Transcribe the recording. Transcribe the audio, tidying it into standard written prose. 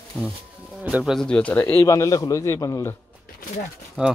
এটার প্রাইস 2000। এই বান্ডেলটা খুলো, এই যে এই বান্ডেলটা। হ্যাঁ।